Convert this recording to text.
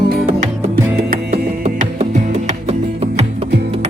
বন্ধুরে।